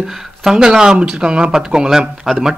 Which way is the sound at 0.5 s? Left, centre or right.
Centre.